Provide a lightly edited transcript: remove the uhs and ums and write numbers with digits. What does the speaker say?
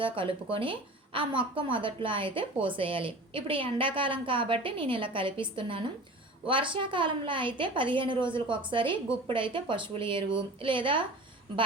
కలుపుకొని ఆ మొక్క మొదట్లో అయితే పోసేయాలి. ఇప్పుడు ఎండాకాలం కాబట్టి నేను ఇలా కలిపిస్తున్నాను. వర్షాకాలంలో అయితే 15 రోజులకు ఒకసారి గుప్పుడైతే పశువుల ఎరువు లేదా.